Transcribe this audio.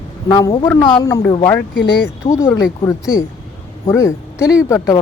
நாம் ஒவ்வொரு நாளும் நம்முடைய வாழ்க்கையிலே தூதுவர்களை குறித்து ஒரு தெளிவு பெற்றவர்.